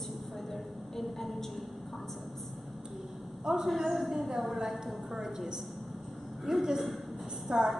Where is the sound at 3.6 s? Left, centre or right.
Centre.